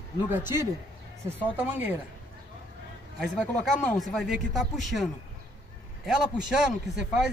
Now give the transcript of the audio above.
No gatilho, você solta a mangueira. Aí você vai colocar a mão, você vai ver que tá puxando. Ela puxando, o que você faz?